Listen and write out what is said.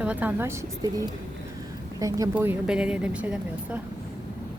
Vatandaş istediği renge boyuyor. Belediye de bir şey demiyorsa.